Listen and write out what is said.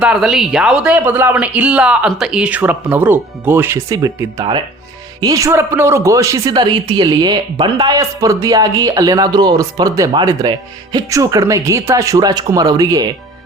ನಿರ್ಧಾರದಲ್ಲಿ ಯಾವುದೇ ಬದಲಾವಣೆ ಇಲ್ಲ ಅಂತ ಈಶ್ವರಪ್ಪನವರು ಘೋಷಿಸಿ ಬಿಟ್ಟಿದ್ದಾರೆ. ಈಶ್ವರಪ್ಪನವರು ಘೋಷಿಸಿದ ರೀತಿಯಲ್ಲಿಯೇ ಬಂಡಾಯ ಸ್ಪರ್ಧಿಯಾಗಿ ಅಲ್ಲೇನಾದರೂ ಅವರು ಸ್ಪರ್ಧೆ ಮಾಡಿದ್ರೆ ಹೆಚ್ಚು ಕಡಿಮೆ ಗೀತಾ ಶಿವರಾಜ್ಕುಮಾರ್ ಅವರಿಗೆ